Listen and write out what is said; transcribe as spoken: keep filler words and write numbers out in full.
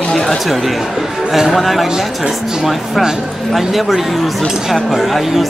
In the atelier. And when I write letters to my friend, I never use the paper. I use